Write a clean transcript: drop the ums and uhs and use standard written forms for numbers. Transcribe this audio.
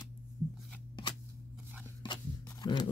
Alright.